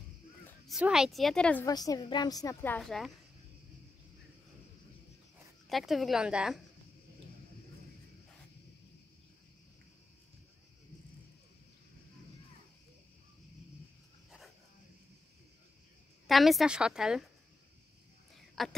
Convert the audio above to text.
Słuchajcie, ja teraz właśnie wybrałam się na plażę. Tak to wygląda. Tam jest nasz hotel. A